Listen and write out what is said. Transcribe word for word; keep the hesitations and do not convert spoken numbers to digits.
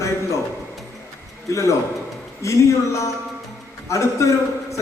ഉണ്ടായിട്ടുണ്ടോ? ഇല്ലല്ലോ. ഇനിയുള്ള അടുത്തൊരു.